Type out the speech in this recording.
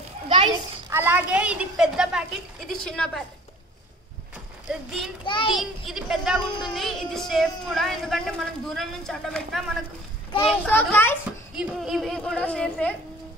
Guys అలాగే ఇది పెద్ద ప్యాకెట్, ఇది చిన్న ప్యాకెట్. ఇది పెద్దగా ఉంటుంది, ఇది సేఫ్ కూడా, ఎందుకంటే మనం దూరం నుంచి అడ్డబెట్టినా మనకు సో గైస్ ఇవి కూడా సేఫే.